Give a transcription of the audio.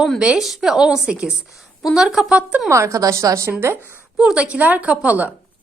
15 ve 18. Bunları kapattım mı arkadaşlar şimdi? Buradakiler kapalı.